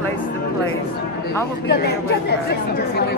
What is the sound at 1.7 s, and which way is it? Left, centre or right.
Speech, left.